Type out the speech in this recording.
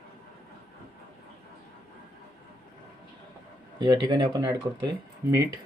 या ठिकाणी आपण ॲड करतोय मीठ.